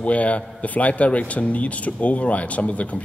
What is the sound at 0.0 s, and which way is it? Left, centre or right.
A man's voice, left.